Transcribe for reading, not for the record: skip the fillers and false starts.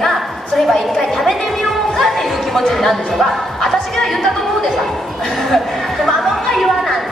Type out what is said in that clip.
が、それば一回食べてみようかっていう気持ちになるでしょうが、私が言ったと思うでさ。くまモンが言わなん。